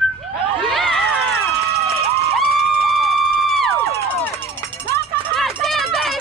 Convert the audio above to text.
Yeah! That's it, baby!